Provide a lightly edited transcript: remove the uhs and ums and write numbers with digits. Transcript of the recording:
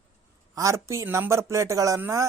RP number ಪ್ಲೇಟ್ಗಳನ್ನು.